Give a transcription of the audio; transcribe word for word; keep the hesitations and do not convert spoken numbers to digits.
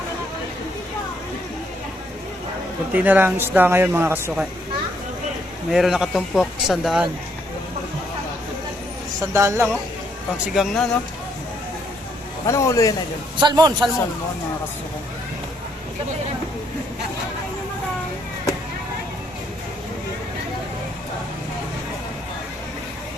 Kunti na lang isda ngayon mga kasuke. Meron nakatumpok, sandaan. Sandaan lang oh. Pangsigang na no. Anong ulo yan, idol? Salmon, salmon. Salmon mga kasuke.